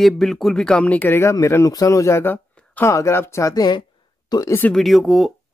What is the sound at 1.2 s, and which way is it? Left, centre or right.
Speech, left.